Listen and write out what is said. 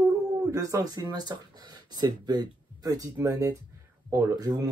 Je sens que c'est une masterclass. Cette belle petite manette. Oh là, je vais vous montrer.